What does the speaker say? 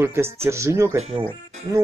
Только стерженек от него, ну.